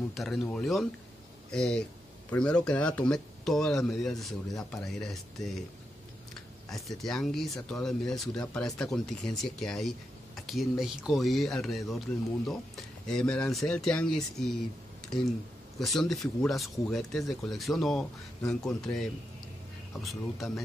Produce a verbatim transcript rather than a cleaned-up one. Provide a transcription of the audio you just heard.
Monterrey, Nuevo León. Eh, primero que nada, tomé todas las medidas de seguridad para ir a este, a este tianguis, a todas las medidas de seguridad para esta contingencia que hay aquí en México y alrededor del mundo. Eh, me lancé al tianguis y en cuestión de figuras, juguetes de colección, no, no encontré absolutamente.